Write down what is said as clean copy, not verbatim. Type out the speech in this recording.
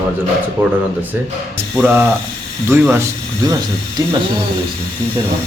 আমার জন্য হচ্ছে পরোটা রান্নাছে। পুরা 2 মাস, 2 মাস না, 3 মাসের মতো হয়েছে, 3-4 মাস।